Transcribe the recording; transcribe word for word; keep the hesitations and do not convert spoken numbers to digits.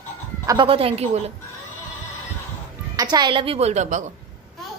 अब्बा को thank you बोलो। अच्छा, I love you बोल दो अब्बा को।